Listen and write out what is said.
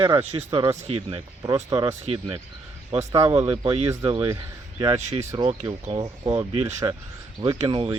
Чисто розхідник, просто розхідник. Поставили, поїздили 5-6 років, кого більше, викинули.